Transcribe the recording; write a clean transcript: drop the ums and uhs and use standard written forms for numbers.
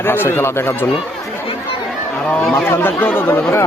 হাঁসের খেলা দেখার জন্য। মাঝখান থাকতো তো।